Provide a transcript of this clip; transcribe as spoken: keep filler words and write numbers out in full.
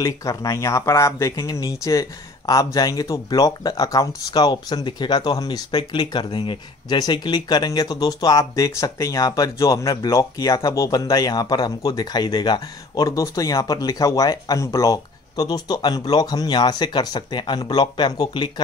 Click करना है। यहाँ पर आप देखेंगे नीचे आप जाएंगे तो ब्लॉक्ड अकाउंट्स का ऑप्शन दिखेगा, तो हम इस पर क्लिक कर देंगे। जैसे ही क्लिक करेंगे तो दोस्तों आप देख सकते हैं यहाँ पर जो हमने ब्लॉक किया था वो बंदा यहाँ पर हमको दिखाई देगा। और दोस्तों यहाँ पर लिखा हुआ है अनब्लॉक, तो दोस्तों अनब्लॉक हम यहाँ से कर सकते हैं। अनब्लॉक पे हमको क्लिक कर।